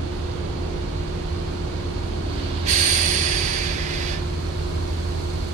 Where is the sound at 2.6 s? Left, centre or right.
Right.